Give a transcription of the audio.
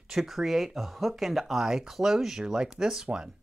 to create a hook and eye closure like this one.